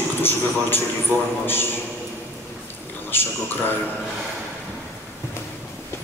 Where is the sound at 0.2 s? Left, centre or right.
Left.